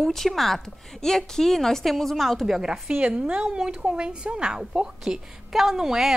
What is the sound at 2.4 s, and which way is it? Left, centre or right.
Speech, centre.